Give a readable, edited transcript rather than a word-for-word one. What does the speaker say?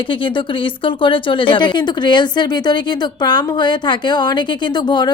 কিন্তু স্কুল করে চলে যাবে। এটা কিন্তু রেলসের ভিতরে কিন্তু প্রাম হয়ে থাকে। অনেকে কিন্তু বড়।